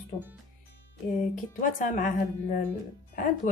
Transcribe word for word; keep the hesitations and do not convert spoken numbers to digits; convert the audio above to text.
كيتواتى مع هاد.